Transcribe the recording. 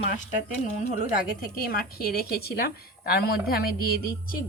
মাছটাতে নুন হলুদ আগে থেকেই মাখিয়ে রেখেছিলাম, তার মধ্যে আমি দিয়ে দিচ্ছি।